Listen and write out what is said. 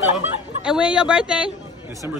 And when your birthday? December.